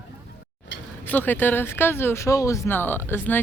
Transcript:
Слухайте, розказую, що узнала.